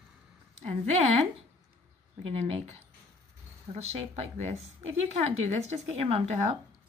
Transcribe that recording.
And then we're going to make a little shape like this. If you can't do this, just get your mom to help.